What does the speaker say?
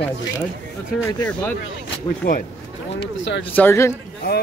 That's her right there, bud. Which one? The one with the sergeant. Sergeant?